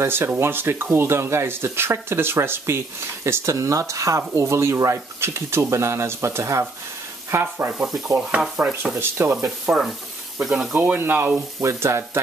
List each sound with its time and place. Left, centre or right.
0.0 s speech: right
4.4 s speech: right
8.3 s stir: centre
8.9 s speech: right
9.4 s frying: centre
10.7 s speech: right
11.6 s speech: right